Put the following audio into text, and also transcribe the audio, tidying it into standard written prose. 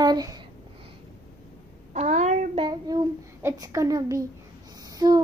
Our bedroom, it's gonna be super.